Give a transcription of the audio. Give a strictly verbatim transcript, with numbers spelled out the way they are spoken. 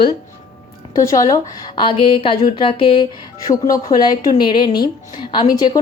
তো চলো আগে কাজুটাকে শুকনো খোলায় একটু নেড়ে নিই। আমি যে কোনো।